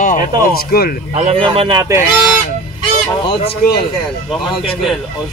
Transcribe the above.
Ito, Old school. Alam naman natin. Old school. Roman Candle, old.